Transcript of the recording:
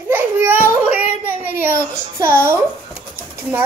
We're all over in that video. So tomorrow.